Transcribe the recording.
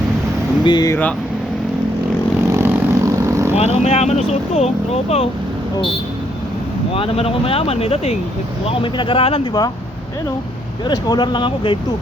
Ang bira. Mukha naman mayaman ang suot ko, oh. Tropa oh. Oh. Mukha naman ako mayaman, may dating. Mukha ako may pinag-aralan, di ba? Ayun oh. Pero scholar lang ako, grade 2.